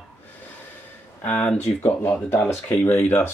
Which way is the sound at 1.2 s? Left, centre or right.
Centre.